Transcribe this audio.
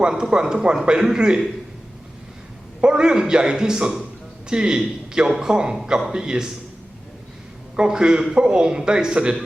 วันทุกวันทุกวันไปเรื่อยๆ เพราะเรื่องใหญ่ที่สุดที่เกี่ยวข้องกับพระเยซู ก็คือพระองค์ได้เสด็จ